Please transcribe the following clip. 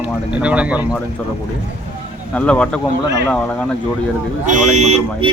மாடுங்க. இந்த மணப்பாறை மாடுன்னு சொல்லக்கூடிய நல்ல வட்டக்கொம்பில் நல்ல அழகான ஜோடி இருக்குது. செவலை மற்றும் மயிலை.